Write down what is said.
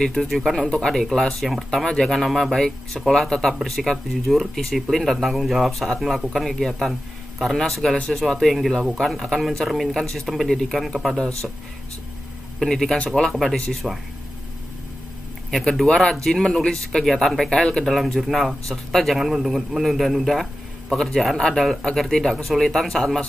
Ditujukan untuk adik kelas. Yang pertama, jaga nama baik sekolah, tetap bersikap jujur, disiplin, dan tanggung jawab saat melakukan kegiatan. Karena segala sesuatu yang dilakukan akan mencerminkan sistem pendidikan sekolah kepada siswa. Yang kedua, rajin menulis kegiatan PKL ke dalam jurnal, serta jangan menunda-nunda pekerjaan agar tidak kesulitan saat